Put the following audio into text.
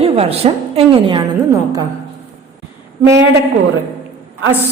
ഒരു വർഷം എങ്ങനെയാണെന്ന് നോക്കാം. മേടക്കൂറ്.